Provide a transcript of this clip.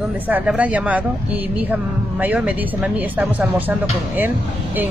¿Dónde está? Le habrá llamado y mi hija mayor me dice, mami, estamos almorzando con él en